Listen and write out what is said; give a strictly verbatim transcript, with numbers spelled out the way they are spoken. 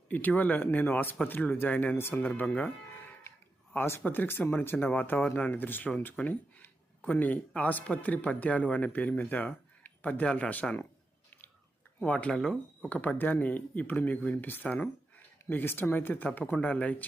ఇటీవల నేను ఆసుపత్రిలో జాయిన్ అయిన సందర్భంగా ఆసుపత్రికి సంబంధించిన వాతావరణాన్ని దృష్టిలో ఉంచుకొని కొన్ని ఆసుపత్రి పద్యాలు అనే పేరు మీద పద్యాలు రాశాను. వాటిలలో ఒక పద్యాన్ని ఇప్పుడు మీకు వినిపిస్తాను. మీకు ఇష్టమైతే తప్పకుండా లైక్.